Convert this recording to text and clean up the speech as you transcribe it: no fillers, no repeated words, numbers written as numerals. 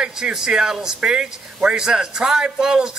Chief Seattle speech where he says, tribe follows.